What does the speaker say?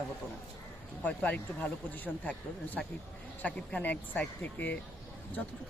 হতো না, হয়তো আরেকটু ভালো পজিশন থাকতো। শাকিব খান এক সাইড থেকে যতটুকু।